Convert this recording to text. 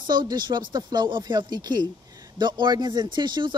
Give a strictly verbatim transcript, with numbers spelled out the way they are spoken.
Also disrupts the flow of healthy qi. The organs and tissues.